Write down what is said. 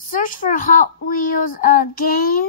Search for Hot Wheels game.